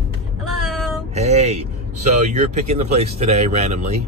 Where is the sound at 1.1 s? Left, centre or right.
Right.